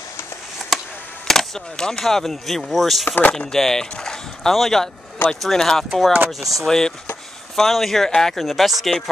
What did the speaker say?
Sorry, but I'm having the worst freaking day. I only got like 3.5, 4 hours of sleep. Finally here at Akron, the best skate park.